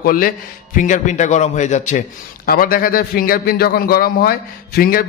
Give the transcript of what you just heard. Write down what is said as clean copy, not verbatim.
করলে ফিঙ্গারপ্রিন্টটা গরম হয়ে যাচ্ছে। আবার দেখা যায় ফিঙ্গারপ্রিন্ট যখন গরম হয়, ফিঙ্গার